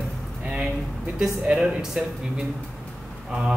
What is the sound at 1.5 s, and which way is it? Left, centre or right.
Speech, centre.